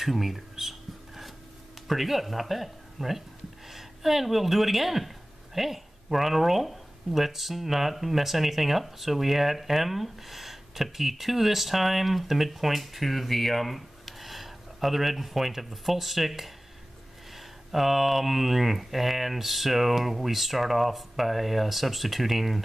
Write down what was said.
2 meters. Pretty good, not bad, right? And we'll do it again. Hey, we're on a roll. Let's not mess anything up. So we add M to P2 this time, the midpoint to the other endpoint of the full stick. And so we start off by substituting.